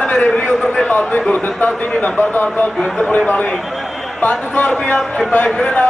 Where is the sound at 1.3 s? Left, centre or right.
Left.